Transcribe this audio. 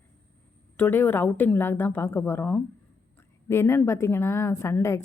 Today ஒரு outing vlog தான் பார்க்க போகிறோம். இது என்னென்னு பார்த்தீங்கன்னா, சண்டே.